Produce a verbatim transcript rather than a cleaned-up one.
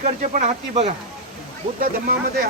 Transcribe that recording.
इकडचे पण हत्ती बघा. बुद्ध धर्मामध्ये.